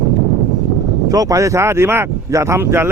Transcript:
โชคไปช้าๆดีมาก อย่าทำอย่า